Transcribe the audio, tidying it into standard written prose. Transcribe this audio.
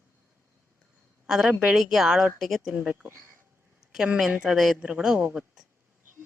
ಆದರೆ ಬೆಳಿಗ್ಗೆ ಆಳೊಟ್ಟಿಗೆ ತಿನ್ನಬೇಕು, ಕೆಮ್ಮು ಎಂಥದೇ ಇದ್ದರೂ ಕೂಡ ಹೋಗುತ್ತೆ.